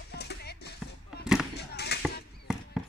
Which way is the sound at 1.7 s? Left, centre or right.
Left.